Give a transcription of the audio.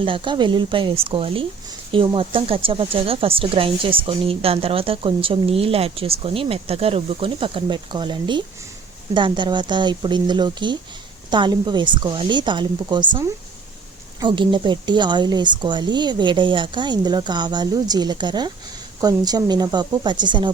దాకా వెల్లుల్లిపాయ వేసుకోవాలి. ఇవి మొత్తం కచ్చపచ్చగా ఫస్ట్ గ్రైండ్ చేసుకొని దాని తర్వాత కొంచెం నీళ్ళు యాడ్ చేసుకొని మెత్తగా రుబ్బుకొని పక్కన పెట్టుకోవాలండి. దాని తర్వాత ఇప్పుడు ఇందులోకి తాలింపు వేసుకోవాలి. తాలింపు కోసం ఒక గిన్నె పెట్టి ఆయిల్ వేసుకోవాలి. వేడయ్యాక ఇందులో ఆవాలు, జీలకర్ర, కొంచెం మినపప్పు, పచ్చిశనగ.